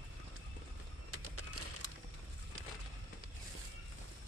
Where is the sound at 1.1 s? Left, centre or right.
Right.